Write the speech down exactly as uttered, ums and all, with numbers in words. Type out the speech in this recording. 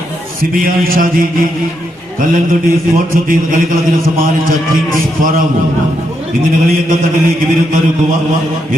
Sibiyan Shaji കല്ലൻതൊട്ടി sponsor ചെയ്ത് കളിക്കളത്തിന് സമ്മാനിച്ച Kings Paravur ഇന്നിന് കളിയങ്കത്തട്ടിലേക്ക് വിരുന്നൊരുക്കുക.